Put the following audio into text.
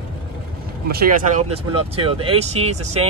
I'm gonna show you guys how to open this window up too. The AC is the same.